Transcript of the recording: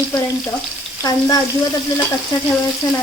पर्यंत कांदा अजिबात आपल्याला कच्चा ठेवायचा नाही.